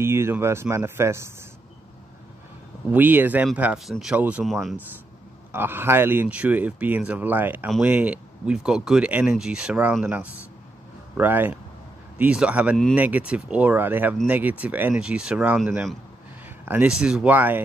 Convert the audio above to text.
Universe manifests. We as empaths and chosen ones are highly intuitive beings of light, and we've got good energy surrounding us, right? These don't have a negative aura, they have negative energy surrounding them. And this is why